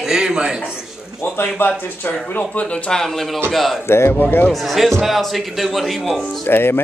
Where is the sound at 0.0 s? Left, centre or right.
Centre.